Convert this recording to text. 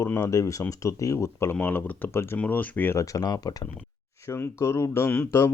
అన్నపూర్ణాదేవి సంస్తుతి ఉత్పలమాల వృత్తపద్యములో స్వీయ రచనా పఠనము. శంకరుడంత.